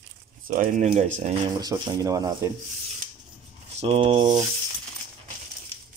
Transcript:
So ayun yun guys, ayun yung result ng ginawa natin. So